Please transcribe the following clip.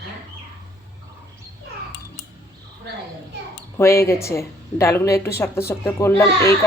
হয়ে গেছে। ডালগুলো একটু শক্ত শক্ত করলাম এই।